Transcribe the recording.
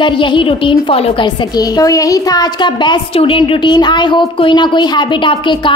यही routine follow कर सकें। तो यही था आज का best student routine. I hope कोई ना कोई हैबिट आपके काम।